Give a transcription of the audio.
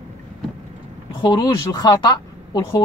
Lxuruj lxaṭa.